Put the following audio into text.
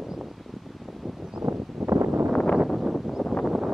(no speech)